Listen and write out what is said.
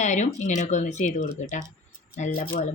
എല്ലാവരും ഇങ്ങനെയൊക്കെ ഒന്ന് ചെയ്ത് കൊടുക്കുക കേട്ടോ. നല്ല പോലെ.